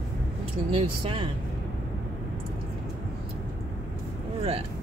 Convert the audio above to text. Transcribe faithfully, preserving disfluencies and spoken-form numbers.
There's a new sign. All right.